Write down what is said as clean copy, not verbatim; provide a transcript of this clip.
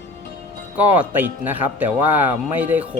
ก็ติดนะครับ แต่ว่าไม่ได้ค